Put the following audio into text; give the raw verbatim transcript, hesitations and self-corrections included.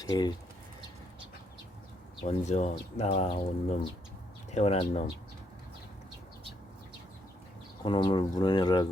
제일 먼저 나온 놈, 태어난 놈, 그놈을 문어라고.